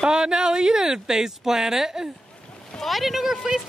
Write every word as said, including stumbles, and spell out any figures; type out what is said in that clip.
Oh, Nelly, you didn't face plant it. Oh, I didn't know where face